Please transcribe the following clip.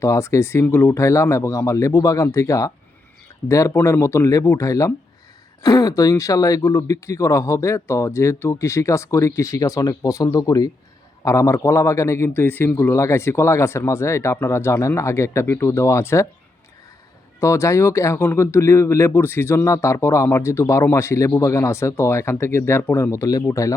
তো আজকে এই সিমগুলো উঠাইলাম এবং আমার লেবু বাগান থেকে 1.5 পনের মতন লেবু উঠাইলাম। তো ইনশাল্লাহ এগুলো বিক্রি করা হবে। তো যেহেতু কৃষিকাজ করি, কৃষিকাজ অনেক পছন্দ করি। আর আমার কলা বাগানে কিন্তু এই সিমগুলো লাগাইছি কলা গাছের মাঝে, এটা আপনারা জানেন, আগে একটা ভিডিও দেওয়া আছে। তো যাই হোক, এখন কিন্তু লেবুর সিজন না, তারপরও আমার যেহেতু 12 মাসই লেবু বাগান আছে, তো এখান থেকে 1.5 পনের মতো লেবু উঠাইলাম।